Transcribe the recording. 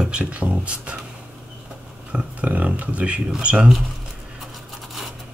Přitlouct. Tak tady nám to drží dobře.